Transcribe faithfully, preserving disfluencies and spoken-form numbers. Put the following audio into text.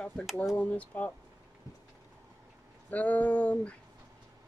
Got the glow on this pop. Um,